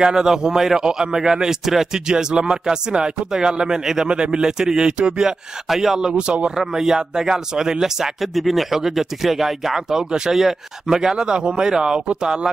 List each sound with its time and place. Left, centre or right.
0.0 s speech: centre
5.7 s speech: centre; by 6.5 s right
6.5 s speech: centre